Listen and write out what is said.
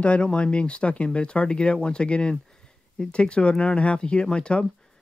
I don't mind being stuck in, but it's hard to get out once I get in. It takes about an hour and a half to heat up my tub.